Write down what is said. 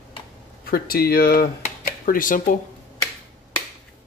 Pretty simple.